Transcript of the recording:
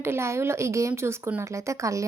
లైవ్లో ఈ గేమ్ చూసుకున్నట్లయితే కళ్యాణ్.